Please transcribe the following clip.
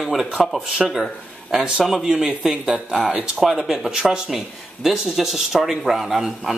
With a cup of sugar, and some of you may think that it's quite a bit, but trust me, this is just a starting ground. I'm